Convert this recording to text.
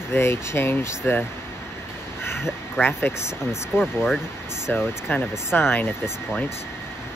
They changed the graphics on the scoreboard, so it's kind of a sign at this point.